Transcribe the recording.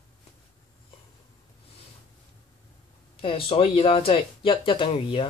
所以啦，即係一一等於二啦。